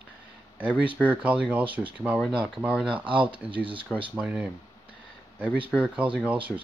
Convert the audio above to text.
Every spirit causing ulcers, come out right now, come out right now, out in Jesus Christ's mighty name. Every spirit causing ulcers,